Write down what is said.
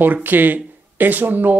Porque eso no